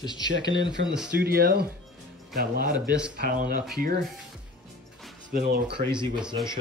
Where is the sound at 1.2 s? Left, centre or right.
Right.